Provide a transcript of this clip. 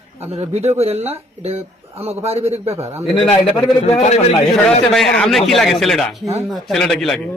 আপনারা ভিডিও করেন না, এটা আমাকে পারিবারিক ব্যাপার। না, এটা পারিবারিক ব্যাপার না। বিষয়টা হচ্ছে ভাই, আপনি কি লাগে ছেলেটা? ছেলেটা কি লাগে?